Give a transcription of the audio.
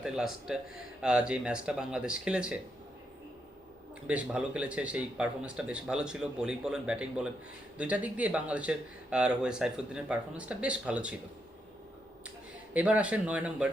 Last যে ম্যাচটা বাংলাদেশ খেলেছে বেশ ভালো খেলেছে, সেই পারফরমেন্সটা বেশ ভালো ছিল। বোলিং বলেন, ব্যাটিং বলেন, দুইটা দিক দিয়ে বাংলাদেশের আর হয়ে সাইফুদ্দিনের পারফরমেন্সটা বেশ ভালো ছিল। এবার আসেন 9 নম্বর।